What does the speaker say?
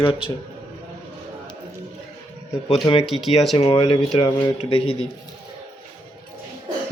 হচ্ছে। তো প্রথমে কী কী আছে মোবাইলের ভিতরে আমি একটু দেখিয়ে দিই।